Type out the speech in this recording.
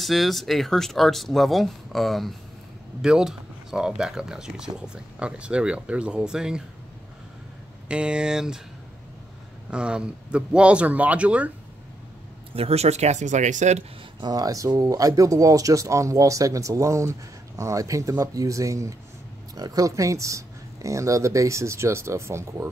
This is a Hirst Arts level build. So I'll back up now so you can see the whole thing. Okay, so there we go. There's the whole thing. And the walls are modular. They're Hirst Arts castings, like I said. So I build the walls just on wall segments alone. I paint them up using acrylic paints, and the base is just a foam core.